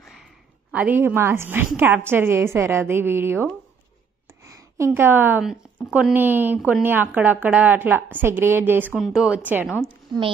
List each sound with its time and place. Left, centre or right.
0.7 s a woman's voice: centre
4.7 s a woman's voice: right
5.4 s speech: centre
6.1 s a woman's voice: right
8.9 s speech: centre
9.4 s a woman's voice: right
10.1 s a woman's voice: right